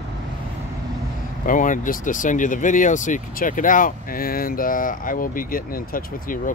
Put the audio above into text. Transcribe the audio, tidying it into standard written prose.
I wanted just to send you the video so you can check it out, and I will be getting in touch with you real